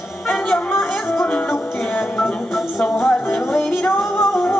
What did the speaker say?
And your ma is good looking. So hard, little baby, don't.